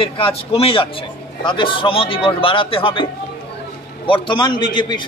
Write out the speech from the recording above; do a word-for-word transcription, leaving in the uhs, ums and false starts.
কাজ কমে যাচ্ছে, তাদের শ্রম দিবস বাড়াতে হবে। বর্তমান বিজেপি।